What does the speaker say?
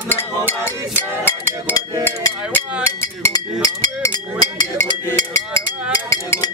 Way, way.